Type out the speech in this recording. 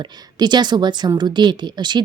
तिच्यासोबत समृद्धी येते अशी.